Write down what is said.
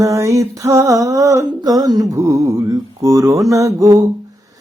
নাই থাক, গান ভুল করো না গো।